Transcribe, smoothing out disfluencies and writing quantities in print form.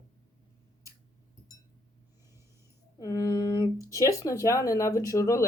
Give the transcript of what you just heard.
Чесно, я ненавиджу ролети.